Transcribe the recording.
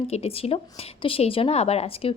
কেটেছিল, তো সেই জন্য আবার আজকেও।